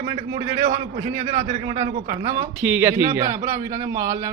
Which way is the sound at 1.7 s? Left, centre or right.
Right.